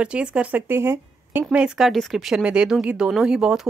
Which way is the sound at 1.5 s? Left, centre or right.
Centre.